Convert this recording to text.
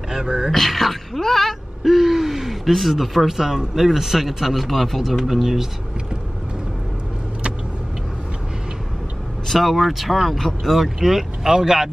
Ever. This is the first time, maybe the second time this blindfold's ever been used. So we're turning. Oh God.